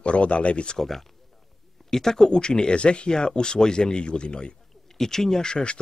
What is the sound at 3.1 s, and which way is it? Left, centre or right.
Speech, left.